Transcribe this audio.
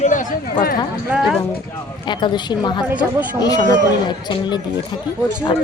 কথা এবং একাদশীর মাহাত্ম্য এই সনাতনী লাইভ চ্যানেলে দিয়ে থাকি।